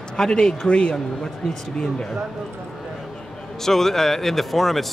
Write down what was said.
How do they agree on what needs to be in there? So in the forum, it's